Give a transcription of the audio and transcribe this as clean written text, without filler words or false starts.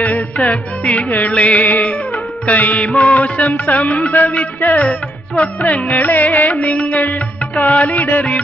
ശക്തികളെ, കൈമോശം സംഭവിച്ച സ്വപ്നങ്ങളെ നിങ്ങൾ കാലിടറി.